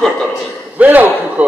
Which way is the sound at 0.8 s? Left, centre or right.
Right.